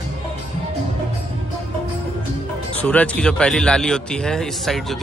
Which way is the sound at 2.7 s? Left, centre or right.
Centre.